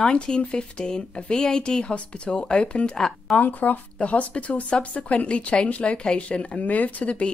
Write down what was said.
1915, a VAD hospital opened at Barncroft. The hospital subsequently changed location and moved to the beach.